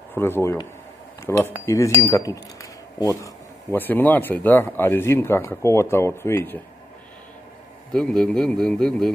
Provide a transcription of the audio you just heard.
Фрезою. Как раз и резинка тут вот 18, да, а резинка какого-то вот, видите. Дын-дын-дын-дын-дын-дын.